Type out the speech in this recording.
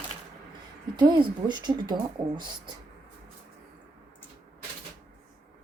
I to jest błyszczyk do ust.